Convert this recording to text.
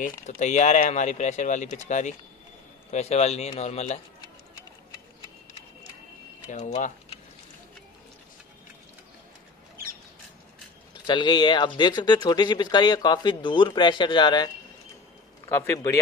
तो तैयार है हमारी प्रेशर वाली पिचकारी। प्रेशर वाली नहीं है, नॉर्मल है। क्या हुआ, तो चल गई है। अब देख सकते हो छोटी सी पिचकारी है, काफ़ी दूर प्रेशर जा रहा है, काफ़ी बढ़िया।